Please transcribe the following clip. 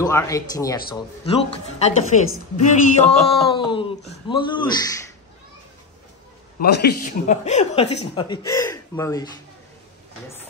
You are 18 years old. Look at the face. Very young. Malush. Malish. What is Malish? Malish. Yes.